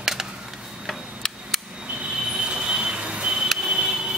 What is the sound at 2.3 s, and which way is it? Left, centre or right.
Vehicle, right.